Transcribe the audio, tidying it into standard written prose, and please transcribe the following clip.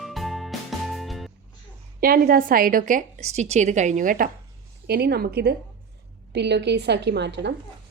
ഞാനിത് ആ സൈഡൊക്കെ സ്റ്റിച്ച് ചെയ്ത് കഴിഞ്ഞു കേട്ടോ. ഇനി നമുക്കിത് പില്ലോ കേസാക്കി മാറ്റണം.